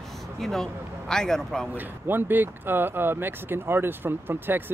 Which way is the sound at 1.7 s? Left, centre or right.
Right.